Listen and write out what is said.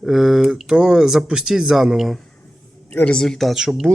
То запустіть заново результат, щоб було.